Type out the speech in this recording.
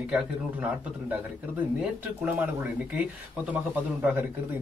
எண்ணிக்கையாக 242 இருக்கிறது. நேற்று குணமானவர்களுடைய எண்ணிக்கை மொத்தமாக 11ஆக இருக்கிறது.